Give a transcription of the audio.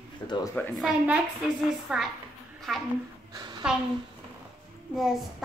The doors, but anyway. So next is this like pattern thing. The